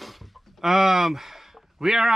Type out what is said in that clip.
We are